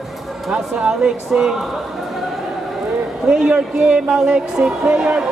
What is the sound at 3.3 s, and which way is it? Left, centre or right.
Speech, centre.